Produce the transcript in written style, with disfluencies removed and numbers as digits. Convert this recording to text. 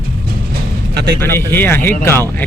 आता इथं हे आहे गाव.